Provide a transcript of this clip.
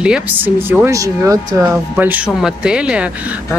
Глеб с семьей живет в большом отеле.